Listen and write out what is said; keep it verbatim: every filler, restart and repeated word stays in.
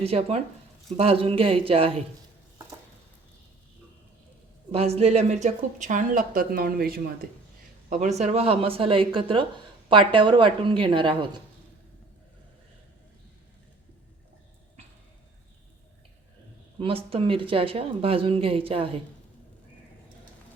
मिरच्या पण भाजून घ्यायच्या आहे. भाजलेल्या मिरच्या खूप छान लागतात नॉनव्हेजमध्ये. आपण सर्व हा मसाला एकत्र पाट्यावर वाटून घेणार आहोत. मस्त मिरच्या अशा भाजून घ्यायच्या आहे.